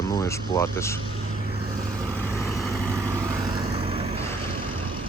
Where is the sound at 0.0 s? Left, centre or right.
Centre.